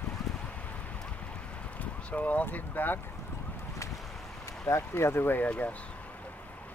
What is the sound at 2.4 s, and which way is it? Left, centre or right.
Speech, left.